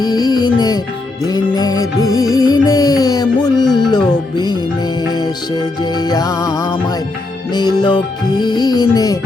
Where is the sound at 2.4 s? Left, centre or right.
Centre.